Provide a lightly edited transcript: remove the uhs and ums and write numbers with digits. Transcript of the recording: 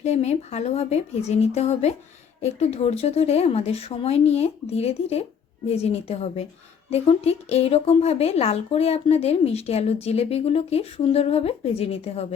ফ্লেমে ভালোভাবে ভেজে নিতে হবে। একটু ধৈর্য ধরে আমাদের সময় নিয়ে ধীরে ধীরে ভেজে নিতে হবে। দেখুন, ঠিক এই রকমভাবে লাল করে আপনাদের মিষ্টি আলুর জিলেবিগুলোকে সুন্দরভাবে ভেজে নিতে হবে।